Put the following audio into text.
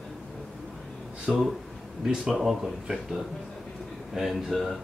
So this part all got infected, and